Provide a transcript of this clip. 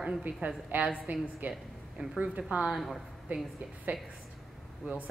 Because as things get improved upon or things get fixed, we'll